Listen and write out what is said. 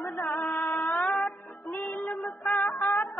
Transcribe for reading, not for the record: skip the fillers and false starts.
रात, नीलम का।